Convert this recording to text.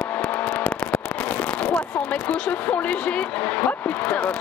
300 mètres gauche fond léger. Oh putain.